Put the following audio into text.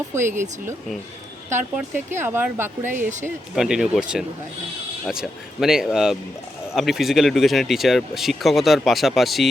হয়ে গিয়েছিল। তারপর থেকে আবার বাঁকুড়ায় এসে কন্টিনিউ করছেন। শুরু হয়, হ্যাঁ। আচ্ছা, মানে আপনি ফিজিক্যাল এডুকেশনের টিচার, শিক্ষকতার পাশাপাশি।